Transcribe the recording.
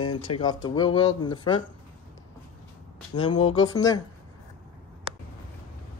And take off the wheel well in the front, and then we'll go from there.